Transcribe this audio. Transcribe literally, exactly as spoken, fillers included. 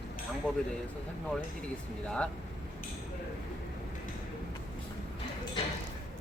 방법에 대해서 설명을 해드리겠습니다.